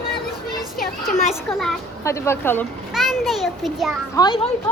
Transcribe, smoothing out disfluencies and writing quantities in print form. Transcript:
Alışveriş yapacağım aşkolar. Hadi bakalım. Ben de yapacağım. Hayır hayır.